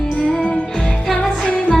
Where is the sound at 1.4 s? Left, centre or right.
Left.